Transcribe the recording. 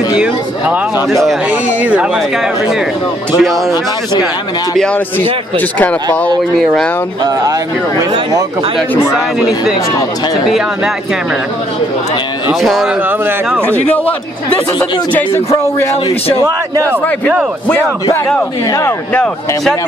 You? This guy. Either way. This guy over here. To be honest, he's just kind of following me around. I'm with a local production I didn't sign anything to be on that camera. You kind of. I'm an actor. Because you know what? This is a new Jason Crow reality show. What? No. That's right, people. No. We are back on the air. No. No. Shut